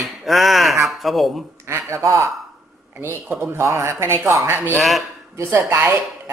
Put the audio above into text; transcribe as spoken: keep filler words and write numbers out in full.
อ่า นะครับ ครับผม อ่ะแล้วก็อันนี้คนอมท้องนะภายในกล่องฮะมี ฮะ user guide.